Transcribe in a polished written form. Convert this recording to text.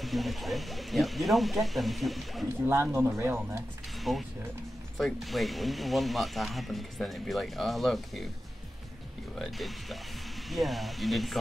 Doing a trick. Yep. You don't get them if you land on a rail next. It's bullshit. It's like, wait, wouldn't you want that to happen? Because then it'd be like, oh look, you did stuff. Yeah. You did.